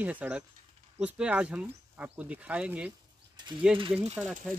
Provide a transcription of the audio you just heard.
है सड़क, उस पर आज हम आपको दिखाएंगे कि ये यही सड़क है।